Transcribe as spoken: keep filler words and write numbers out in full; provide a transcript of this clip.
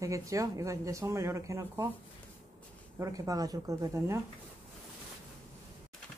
되겠죠? 이거 이제 솜을 이렇게 넣고 이렇게 박아줄 거거든요.